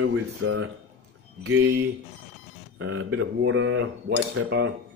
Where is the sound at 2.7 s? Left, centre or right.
Right.